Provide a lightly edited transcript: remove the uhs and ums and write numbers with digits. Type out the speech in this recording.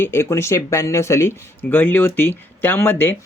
1992 साली घडली होती. त्यामध्ये.